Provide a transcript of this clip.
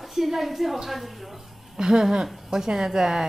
现在是最好看的时候。我现在在。